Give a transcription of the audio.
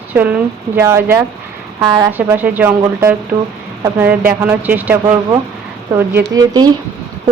চলুন যাওয়া যাক। আর আশেপাশের জঙ্গলটা একটু আপনাদের দেখানোর চেষ্টা করব। তো যেতে যেতেই।